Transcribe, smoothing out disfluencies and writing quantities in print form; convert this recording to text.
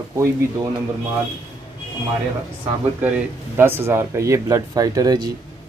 कोई भी 2 नंबर माल हमारे साबित करे 10,000 रुपये। ये ब्लड फाइटर है जी।